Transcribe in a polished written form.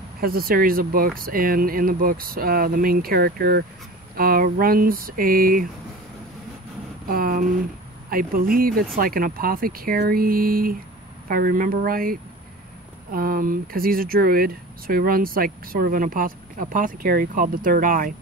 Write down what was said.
Has a series of books, and in the books, the main character runs a, I believe it's like an apothecary, if I remember right, because he's a druid, so he runs like sort of an apothecary called the Third Eye.